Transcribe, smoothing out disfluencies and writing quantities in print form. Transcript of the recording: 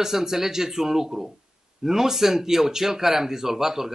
Să înțelegeți un lucru. Nu sunt eu cel care am dizolvat organizația.